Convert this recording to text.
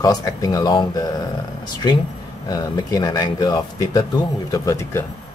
Acting along the string, making an angle of theta 2 with the vertical.